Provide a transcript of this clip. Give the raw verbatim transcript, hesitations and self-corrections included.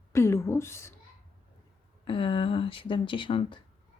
Plus e, siedemdziesiąt.